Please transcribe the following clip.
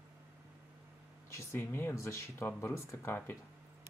Часы имеют защиту от брызг и капель.